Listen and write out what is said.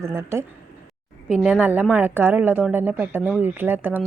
ഇരുന്നിട്ട്. പിന്നെ നല്ല മഴക്കാറുള്ളതുകൊണ്ട് തന്നെ പെട്ടെന്ന് വീട്ടിലെത്തണം.